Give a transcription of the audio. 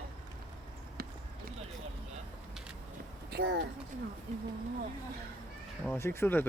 서진아, 이거. 어, 식수대도.